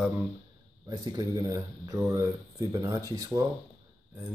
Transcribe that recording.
Basically we're going to draw a Fibonacci swirl, and